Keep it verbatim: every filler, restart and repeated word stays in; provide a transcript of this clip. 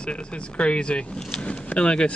It's crazy. And like I